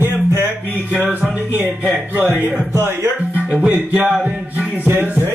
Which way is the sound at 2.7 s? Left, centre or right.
Right.